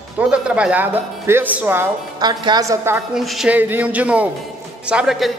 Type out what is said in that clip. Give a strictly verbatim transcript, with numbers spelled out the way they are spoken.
Toda trabalhada, pessoal, a casa tá com um cheirinho de novo. Sabe aquele